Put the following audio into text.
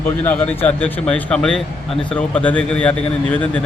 बहुजन आघाडीचे अध्यक्ष महेश कांबळे आणि सर्व पदाधिकारी या ठिकाणी निवेदन देण्यात.